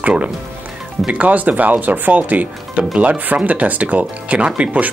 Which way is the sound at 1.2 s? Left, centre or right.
Right.